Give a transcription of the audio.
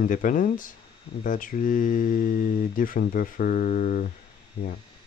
Independent, battery, different buffer, yeah.